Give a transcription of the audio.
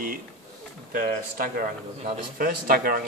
The stagger angle. Now this first stagger angle.